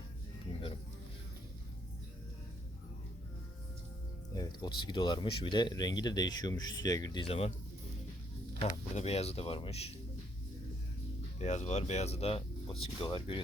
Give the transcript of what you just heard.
Bilmiyorum. Evet, 32 dolarmış. Bir de rengi de değişiyormuş suya girdiği zaman. Ha, burada beyazı da varmış. Beyaz var. Beyazı da 32 dolar. Görüyorsunuz.